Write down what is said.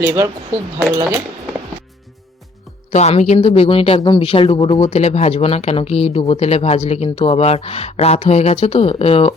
Flavour খুব ভালো লাগে। তো আমি কিন্তু বেগুনিটা একদম বিশাল ডুবো ডুবো তেলে ভাজবো না, কেন কি ডুবো তেলে ভাজলে কিন্তু আবার রাত হয়ে গেছে তো।